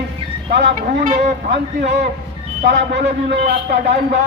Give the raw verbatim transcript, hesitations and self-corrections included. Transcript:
তারা ভুল হোক, ভ্রান্তি হোক, তারা বলে দিল একটা ড্রাইভার।